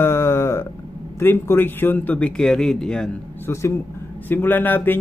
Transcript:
Trim correction to be carried. Yan. So simulan natin.